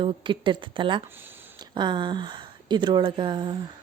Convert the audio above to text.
Kit ಇರ್ತೈತಲ್ಲ, ಇದ್ರೊಳಗೆ.